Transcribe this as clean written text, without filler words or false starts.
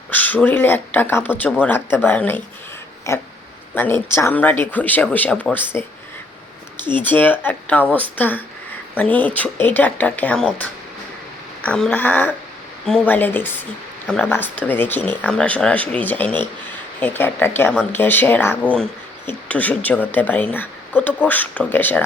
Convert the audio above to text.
শরীরে একটা কাপড় চোপড় রাখতে পারে নাই, এক মানে চামড়াটি খইসা খইসা পড়ছে। কি যে একটা অবস্থা, মানে এটা একটা কেয়ামত। আমরা মোবাইলে দেখছি, আমরা বাস্তবে দেখিনি, আমরা সরাসরি যাই নাই। একে একটা কেয়ামত। গ্যাসের আগুন একটু সহ্য করতে পারি না, কত কষ্ট গ্যাসের।